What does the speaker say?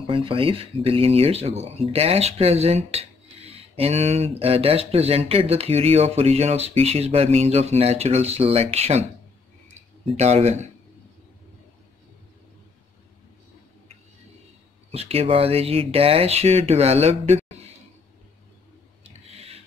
1.5 billion years ago. Dash presented the theory of origin of species by means of natural selection. Darwin. उसके बाद है जी dash developed.